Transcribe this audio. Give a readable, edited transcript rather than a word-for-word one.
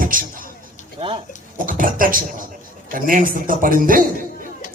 ఒక ప్రత్యక్షత. కానీ నేను సిద్ధపడింది.